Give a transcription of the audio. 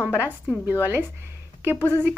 Sombras individuales que pues así.